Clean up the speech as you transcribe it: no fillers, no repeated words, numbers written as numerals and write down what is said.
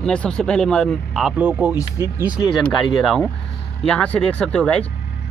मैं सबसे पहले आप लोगों को इसलिए जानकारी दे रहा हूँ, यहाँ से देख सकते हो गाइज।